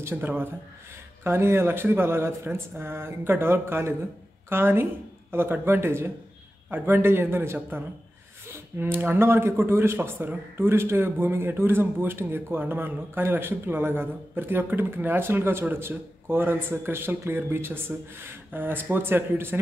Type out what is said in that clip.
వచ్చిన తర్వాత. కానీ లక్షద్వీప్ అలా కాదు ఫ్రెండ్స్, ఇంకా డెవలప్ కాలేదు. కానీ అదొక అడ్వాంటేజ్. అడ్వాంటేజ్ ఏంటో నేను చెప్తాను. అండమాన్కి ఎక్కువ టూరిస్టులు వస్తారు, టూరిజం బూస్టింగ్ ఎక్కువ అండమాన్లో. కానీ లక్షద్వీప్లో అలా కాదు, ప్రతి ఒక్కటి మీకు న్యాచురల్గా చూడొచ్చు. Corals, crystal clear beaches, sports activities అని.